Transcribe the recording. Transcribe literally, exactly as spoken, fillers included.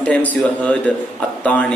Sometimes you have heard Athani.